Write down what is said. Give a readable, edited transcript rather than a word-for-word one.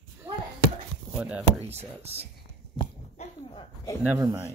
Whatever. Whatever he says. Never mind. Never mind.